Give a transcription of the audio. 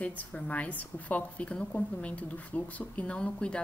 Redes formais, o foco fica no cumprimento do fluxo e não no cuidado.